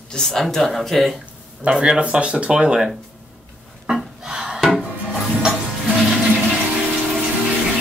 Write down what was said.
Just, I'm done, okay? I forgot to flush the toilet.